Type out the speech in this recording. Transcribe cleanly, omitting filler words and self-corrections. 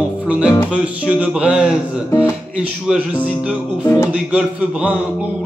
Flon creux, cieux de braise, échouages hideux au fond des golfes bruns où